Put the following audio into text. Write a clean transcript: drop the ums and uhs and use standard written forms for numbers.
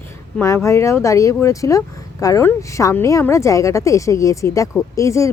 মা ভাইরাও দাঁড়িয়ে পড়েছিল, কারণ সামনে আমরা জায়গাটাতে এসে গিয়েছি। দেখো এই যে।